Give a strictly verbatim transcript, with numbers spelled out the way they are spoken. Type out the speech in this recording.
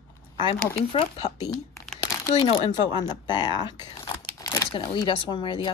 I'm hoping for a puppy. Really no info on the back. That's gonna lead us one way or the other.